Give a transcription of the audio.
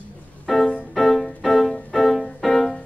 (no speech)